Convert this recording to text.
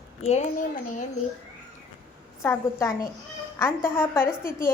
ಏಳನೇ ಮನೆಯಲ್ಲಿ ಸಾಗುತ್ತಾನೆ. ಅಂತಹ ಪರಿಸ್ಥಿತಿಯಲ್ಲಿ.